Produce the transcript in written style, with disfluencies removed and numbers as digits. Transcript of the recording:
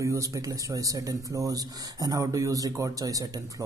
Use Picklist Choiceset in flows and how to use record choice set in flows.